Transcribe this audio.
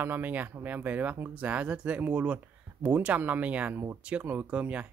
50 ngàn, hôm nay em về cho bác mức giá rất dễ mua luôn. 450 ngàn một chiếc nồi cơm như này.